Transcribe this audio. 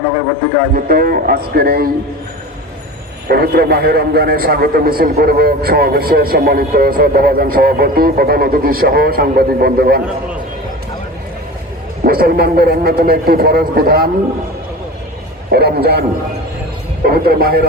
নগর কর্তৃক আয়োজিত আজকের এই পবিত্র মাহে রমজানের স্বাগত মিছিল পূর্বক সমাবেশের সম্মানিত শ্রদ্ধাভাজন সভাপতি, প্রধান অতিথি সহ সাংবাদিক বন্ধুগণ, মুসলমানদের অন্যতম একটি ফরজ বিধান রমজান। পবিত্র মাহে।